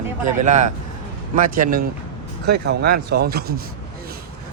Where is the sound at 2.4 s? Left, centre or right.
Right.